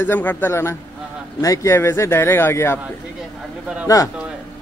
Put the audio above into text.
इंतजाम करता रहना। हाँ, हाँ। नहीं किया वैसे डायरेक्ट आ गया आपके। हाँ, ठीक है, अगली बार ना? तो।